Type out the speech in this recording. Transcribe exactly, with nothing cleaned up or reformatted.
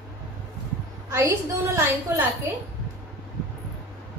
और इस दोनों लाइन को लाके।